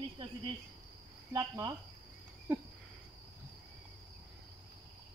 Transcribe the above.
Nicht, dass sie dich platt macht.